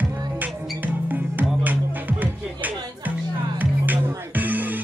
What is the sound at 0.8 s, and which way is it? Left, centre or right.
Music, right.